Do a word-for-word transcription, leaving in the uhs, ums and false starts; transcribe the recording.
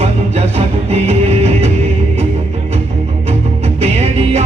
പഞ്ചശക്തിയേ. പേടിയ.